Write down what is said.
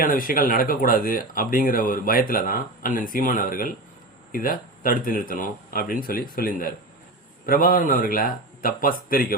விஷயங்கள் நடக்கக்கூடாது அப்படிங்கிற ஒரு பயத்தில் தான் அண்ணன் சீமான் அவர்கள் இதை தடுத்து நிறுத்தணும் அப்படின்னு சொல்லியிருந்தார். பிரபாகரன் அவர்களை தப்பாக சித்தரிக்க.